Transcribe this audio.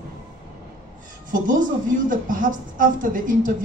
For those of you that perhaps after the interview